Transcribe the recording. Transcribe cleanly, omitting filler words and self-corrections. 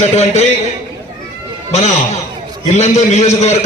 మన ఇల్లందు నియోజకవర్గ.